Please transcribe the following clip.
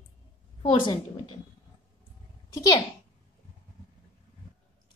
4 centimetre, ठीक है।